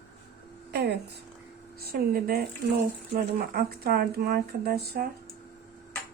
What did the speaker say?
Evet. Şimdi de nohutlarımı aktardım arkadaşlar.